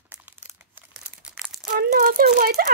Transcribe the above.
Another white.